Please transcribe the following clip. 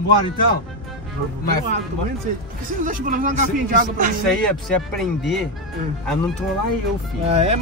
Bora então? Mas, por que você não deixa pelo menos uma garrafinha de água pra mim? Isso aí é pra você aprender a não trollar eu, filho. Ah, é?